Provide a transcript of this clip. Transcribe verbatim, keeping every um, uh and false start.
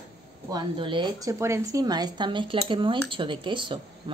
Cuando le eche por encima esta mezcla que hemos hecho de queso.